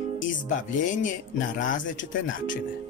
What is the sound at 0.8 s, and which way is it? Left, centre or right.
Music, left.